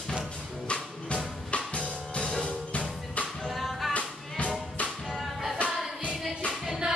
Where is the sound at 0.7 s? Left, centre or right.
Left.